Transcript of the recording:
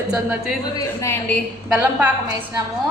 ఉన్నాయండి. బెల్లం పాకం వేసినాము.